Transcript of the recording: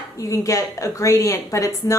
You can get a gradient, but it's not.